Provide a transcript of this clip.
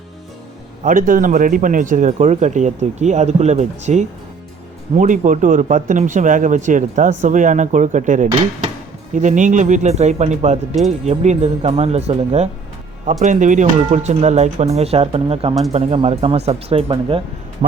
அடுத்தது நம்ம ரெடி பண்ணி வச்சுருக்கிற கொழுக்கட்டையை தூக்கி அதுக்குள்ளே வச்சு மூடி போட்டு ஒரு 10 நிமிஷம் வேக வச்சு எடுத்தால் சுவையான கொழுக்கட்டை ரெடி. இதை நீங்களும் வீட்டில் ட்ரை பண்ணி பார்த்துட்டு எப்படி இருந்ததுன்னு கமெண்டில் சொல்லுங்கள். அப்புறம் இந்த வீடியோ உங்களுக்கு பிடிச்சிருந்தா லைக் பண்ணுங்கள், ஷேர் பண்ணுங்கள், கமெண்ட் பண்ணுங்கள், மறக்காமல் சப்ஸ்கிரைப் பண்ணுங்கள்.